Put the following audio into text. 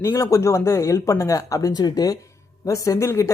நீங்களும் கொஞ்சம் வந்து ஹெல்ப் பண்ணுங்க அப்படின்னு சொல்லிட்டு செந்தில் கிட்ட.